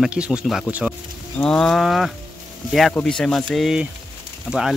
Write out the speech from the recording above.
के सोच्नु भएको छ? बिहाको विषयमा चाहिँ अब।